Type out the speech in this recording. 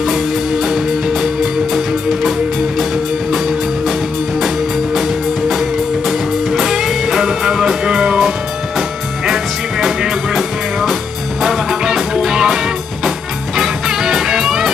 Have a girl, and she meant everything. Have a boy, and he meant everything.